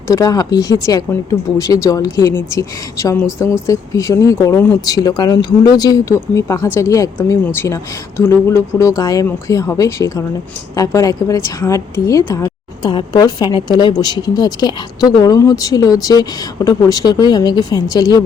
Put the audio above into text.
এতটা হাঁপিয়েছি, এখন একটু বসে জল খেয়ে নিচ্ছি। সব মুছতে মুছতে ভীষণই গরম হচ্ছিল, কারণ ধুলো যেহেতু আমি পাখা চালিয়ে একদমই মুছি না, ধুলোগুলো পুরো গায়ে মুখে হবে সেই কারণে। তারপর একেবারে ঝাড় দিয়ে তারপর ফ্যানের তলায় বসে, কিন্তু আজকে এত গরম হচ্ছিল যে ওটা পরিষ্কার করে আমি আগে ফ্যান চালিয়ে।